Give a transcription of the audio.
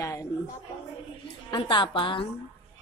Yan. Ang tapang.